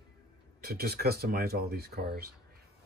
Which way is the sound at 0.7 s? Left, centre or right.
Right.